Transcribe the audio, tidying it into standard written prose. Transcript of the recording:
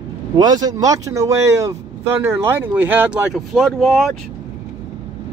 Wasn't much in the way of thunder and lightning. We had like a flood watch.